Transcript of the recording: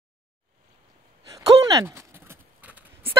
Konen!